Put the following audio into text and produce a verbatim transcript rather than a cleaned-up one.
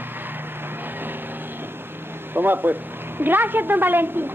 Toma, pues. Gracias, don Valentín.